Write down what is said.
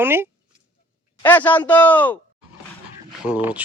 উনি এ শান্ত। নিয়ে।